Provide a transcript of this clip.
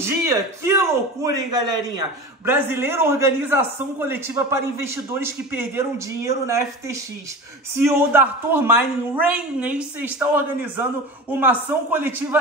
Dia, que loucura, hein, galerinha? Brasileira organização coletiva para investidores que perderam dinheiro na FTX. CEO da Arthur Mining, Ray Neisser, está organizando uma ação coletiva.